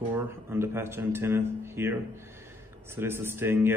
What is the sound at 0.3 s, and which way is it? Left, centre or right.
Speech, centre.